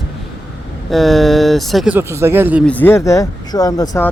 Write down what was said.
8.30'da geldiğimiz yerde şu anda saat